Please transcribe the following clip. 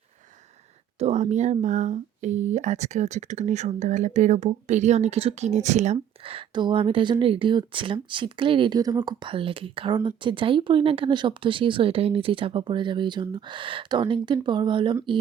তো আমি আর মা এই আজকে হচ্ছে একটুখানি সন্ধ্যাবেলা বেরোবো, বেরিয়ে অনেক কিছু কিনেছিলাম, তো আমি তাই জন্য রেডি হচ্ছিলাম। শীতকালে রেডি হতে আমার খুব ভালো লাগে, কারণ হচ্ছে যাই পরি না কেন সব তো সেই সোয়েটারের নিচেই চাপা পড়ে যাবে, এই জন্য। তো অনেকদিন পর ভাবলাম।